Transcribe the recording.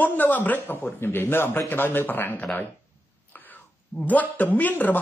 នៅអាមេរិកបងប្អូនខ្ញុំនិយាយនៅអាមេរិកក៏ដោយនៅបារាំងក៏ដោយវត្តមានរបស់។